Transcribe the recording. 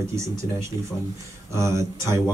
Internationally from Taiwan.